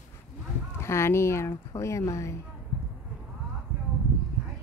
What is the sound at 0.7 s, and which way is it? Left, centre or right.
A woman's voice, left.